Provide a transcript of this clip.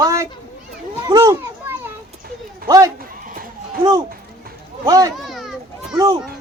White, blue. White, blue. White, blue.